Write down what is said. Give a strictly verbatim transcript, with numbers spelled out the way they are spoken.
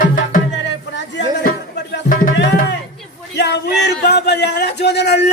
இப்ப நான் என் மேல இறக்கப்பட்டு பேசுறேன். என் உயிர் பாப்பா யாராச்சும் வந்து நல்லா.